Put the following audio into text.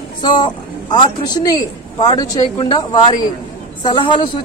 So ఆ కృషిని పాడు చేయకుండా వారి సలహాలు.